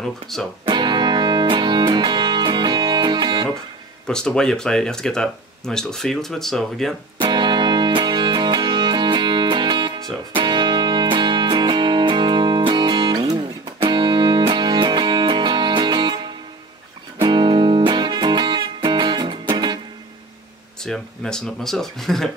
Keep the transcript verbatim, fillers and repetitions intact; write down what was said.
Up, so down, down, down, up, down, up, down, up. But it's the way you play it, you have to get that nice little feel to it. So again, so see, I'm messing up myself.